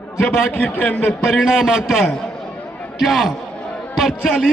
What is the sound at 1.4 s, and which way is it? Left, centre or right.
A man's voice, centre.